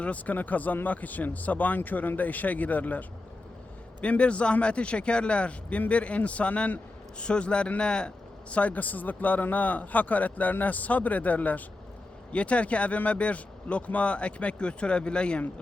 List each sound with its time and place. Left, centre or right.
0.0 s a man's voice: left
4.0 s a man's voice: left